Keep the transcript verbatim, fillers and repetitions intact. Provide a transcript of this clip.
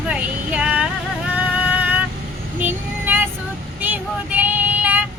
ನಿನ್ನ ಸುತ್ತಿಹುದೆಲ್ಲ.